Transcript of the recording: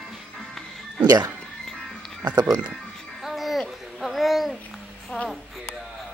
Ya. Hasta pronto.